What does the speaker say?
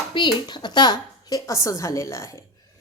पीठ आता हे असं झालेलं आहे.